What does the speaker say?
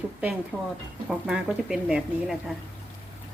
ชุบแป้งทอดออกมาก็จะเป็นแบบนี้แหละค่ะ